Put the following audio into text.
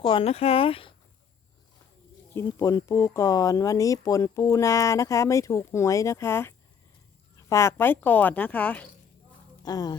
ก่อนนะคะ กินป่นปูก่อน วันนี้ป่นปูนานะคะ ไม่ถูกหวยนะคะ ฝากไว้ก่อนนะคะ